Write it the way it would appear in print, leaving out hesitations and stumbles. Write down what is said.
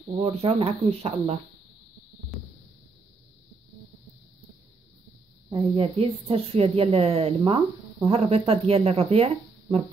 ورجعوا معكم ان شاء الله. ها هي دي زدتها شوية ديال الماء، وها الربيطه ديال الربيع.